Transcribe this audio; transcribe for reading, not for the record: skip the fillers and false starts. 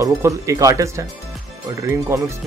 और वो खुद एक आर्टिस्ट हैं और ड्रीम कॉमिक्स।